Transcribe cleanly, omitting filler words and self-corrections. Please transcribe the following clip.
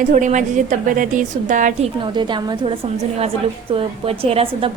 थोडी माझी जी तब्येत आहे ती सुद्धा ठीक नव्हती, त्यामुळे थोडं समजून माझा लुक, चेहरासुद्धा.